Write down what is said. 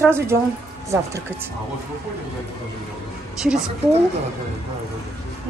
Сразу идем завтракать. Через пол.